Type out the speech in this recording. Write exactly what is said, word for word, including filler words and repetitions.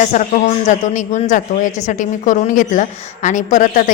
सारखं होऊन जातो, निघून जातो. याच्यासाठी मी करून घेतलं आणि परत आता.